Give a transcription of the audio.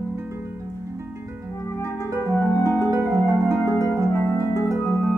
(no speech)